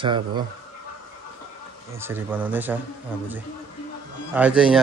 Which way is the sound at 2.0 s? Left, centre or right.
Centre.